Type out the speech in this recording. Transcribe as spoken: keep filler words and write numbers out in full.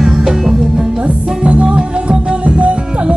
Pobre mi alma soñadora cuando le canta.